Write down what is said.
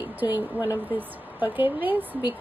Doing one of these bucket lists.